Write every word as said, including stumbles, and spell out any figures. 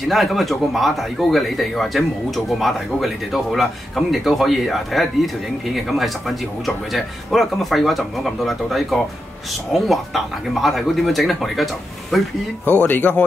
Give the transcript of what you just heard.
啦，咁啊做過馬蹄糕嘅你哋，或者冇做過馬蹄糕嘅你哋都好啦，咁亦都可以啊睇下呢條影片嘅，咁係十分之好做嘅啫。好啦，咁啊廢話就唔講咁多啦，到底呢個爽滑彈牙嘅馬蹄糕點樣整呢？我哋而家就去片。好，我哋而家開。